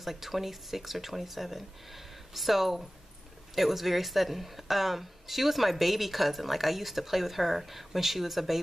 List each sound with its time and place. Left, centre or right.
0.0 s speech: centre